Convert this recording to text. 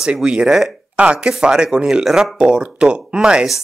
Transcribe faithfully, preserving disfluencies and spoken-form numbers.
Seguire ha a che fare con il rapporto maestro.